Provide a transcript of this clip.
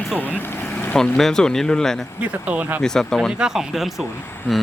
ศูนย์ ของเดิมศูนย์นี้รุ่นอะไรนะ Bridgestone ครับ Bridgestone อันนี้ก็ของเดิมศูนย์